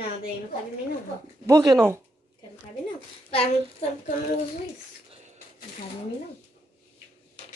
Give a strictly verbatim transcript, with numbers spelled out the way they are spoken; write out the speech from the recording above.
Não, daí não cabe em mim, não. Por que não? Porque não cabe, não. Faz muito tempo que eu não uso isso. Não cabe em mim, não.